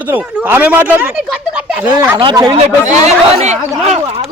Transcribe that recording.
ఆమె మాట్లాడు. అలా చేయలేకపోతే.